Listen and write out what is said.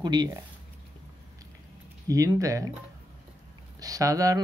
கூடிய இந்த சாதாரண.